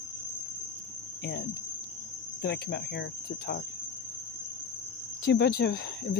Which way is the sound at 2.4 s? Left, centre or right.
Left.